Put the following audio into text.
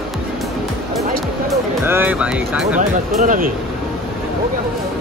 अरे भाई, काय करतोय? बस करो ना अभी.